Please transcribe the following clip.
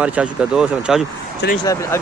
हमारे चाचू का दोस्त है, चाचू। चलिए इंशाअल्लाह फिर।